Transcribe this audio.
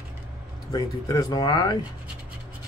23 no hay.